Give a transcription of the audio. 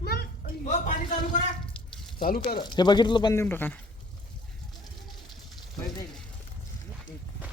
चालू करा. हे बघितलं पण देऊन टाका.